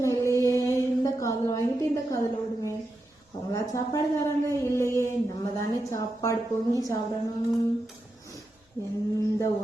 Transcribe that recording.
இல்லையே. இந்த காதில் வாங்கிட்டு இந்த காதில் விடுவேன். அவங்களா சாப்பாடு தராங்க? இல்லையே. நம்ம தானே சாப்பாடு பொங்கி சாப்பிடணும். எந்த.